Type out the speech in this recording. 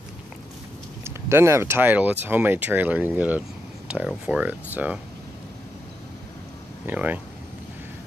Doesn't have a title. It's a homemade trailer. You can get a title for it. So anyway.